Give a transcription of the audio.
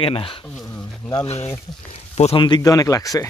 না, প্রথম দিক দিয়ে অনেক লাগছে।